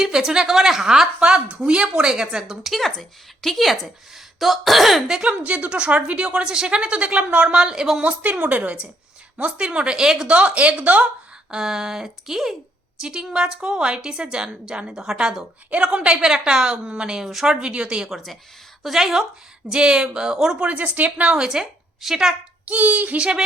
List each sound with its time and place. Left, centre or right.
0.0 s a woman's voice: centre
1.2 s a woman's voice: centre
5.3 s a woman's voice: right; by 8.0 s centre
8.0 s a woman's voice: right; by 10.2 s centre
10.2 s a woman's voice: right
11.5 s a woman's voice: centre
17.6 s a woman's voice: right
18.1 s a woman's voice: centre
20.7 s a woman's voice: right
21.3 s a woman's voice: centre
22.6 s speech: right